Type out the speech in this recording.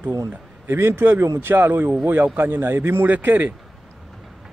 Katonda. Ebintu ebyo omukyala oyo oba oyawukanye naye bimulekere.